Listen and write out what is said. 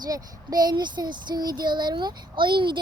Ve beğenirsiniz tüm videolarımı. Oyun video.